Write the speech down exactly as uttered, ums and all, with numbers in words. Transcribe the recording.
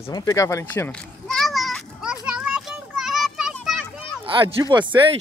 Vamos pegar a Valentina? Não, você vai quem corre atrás da gente. Ah, de vocês?